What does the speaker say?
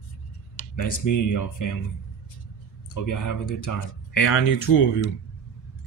Nice meeting y'all, family. Hope y'all have a good time. Hey, I need two of you.